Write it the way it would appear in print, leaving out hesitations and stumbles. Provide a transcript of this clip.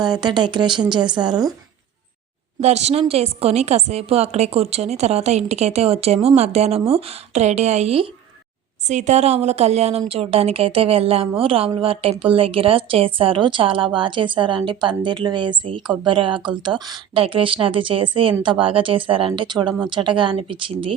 అయితే డెకరేషన్ చేశారు. దర్శనం చేసుకొని కాసేపు అక్కడే కూర్చొని తర్వాత ఇంటికైతే వచ్చాము. మధ్యాహ్నము రెడీ అయ్యి సీతారాముల కళ్యాణం చూడడానికైతే వెళ్ళాము. రాములవారి టెంపుల్ దగ్గర చేశారు. చాలా బాగా చేశారండి. పందిర్లు వేసి కొబ్బరి ఆకులతో డెకరేషన్ అది చేసి ఎంత బాగా చేశారంటే చూడముచ్చటగా అనిపించింది.